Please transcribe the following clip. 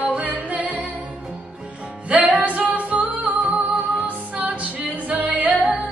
And then there's a fool such as I am.